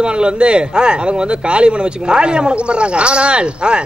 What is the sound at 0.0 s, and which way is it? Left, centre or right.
Speech, right.